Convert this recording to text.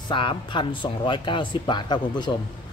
3,290 บาทครับคุณผู้ชม